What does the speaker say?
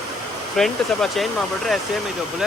Front ಸ್ವಲ್ಪ change ಮಾಡಿಬಿಟ್ರೆ same ಇದು.